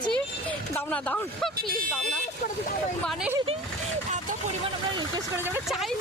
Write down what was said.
দাও না, দাও না, প্লিজ দাও না। মানে এত পরিমাণ আমরা রিকোয়েস্ট করে আমরা চাই।